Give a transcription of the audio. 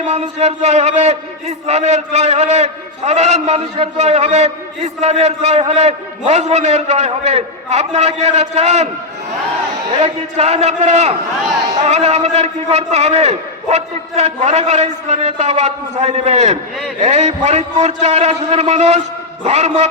মানুষের জয় হবে, ইসলামের জয় হলে সাধারণ মানুষের জয় হবে, ইসলামের জয় হলে মজলুমের জয় হবে। আপনারা কি এটা চান? এটা কি চান আপনারা? তাহলে আমাদের কি করতে হবে? প্রত্যেকটা ঘরে ঘরে ইসলামের দাওয়াত পৌঁছাই দেবেন। এই ফরিদপুর 4 আসনের মানুষ ধর্ম।